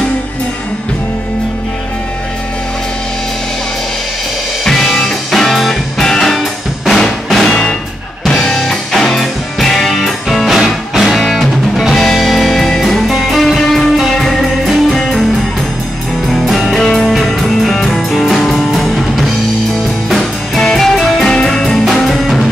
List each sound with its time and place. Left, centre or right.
4.6 s music: centre
6.9 s drum: centre
7.4 s music: centre
16.3 s music: centre